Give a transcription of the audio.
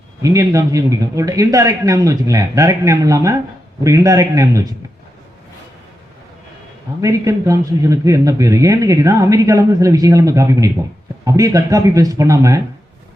Indian constitution பிடிக்கும். ஒரு indirect நேம்னு வச்சுங்களேன், டைரக்ட் நேம் இல்லாமல் ஒரு இன்டைரக்ட் நேம்னு வச்சுக்கோங்க. அமெரிக்கன் கான்ஸ்டியூஷனுக்கு என்ன பேர்? ஏன்னு கேட்டீங்கன்னா, அமெரிக்கால இருந்து சில விஷயங்கள் நம்ம காப்பி பண்ணியிருக்கோம். அப்படியே cut copy paste பண்ணாம.